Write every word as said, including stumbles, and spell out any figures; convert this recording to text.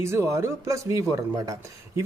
Is, are plus V four అనమాట. ఇవి.